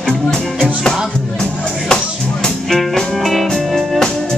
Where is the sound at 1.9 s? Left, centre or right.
Centre.